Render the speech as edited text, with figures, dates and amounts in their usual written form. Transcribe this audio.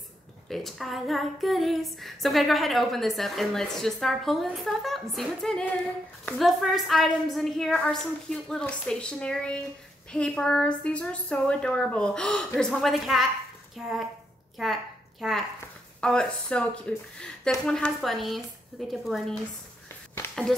Bitch, I like goodies. So I'm gonna go ahead and open this up and let's just start pulling stuff out and see what's in it. The first items in here are some cute little stationery papers. These are so adorable. There's one with a cat, cat, cat, cat. Oh, it's so cute. This one has bunnies. Look at the bunnies. And this